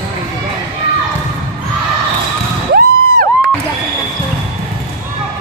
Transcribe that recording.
You got the next one.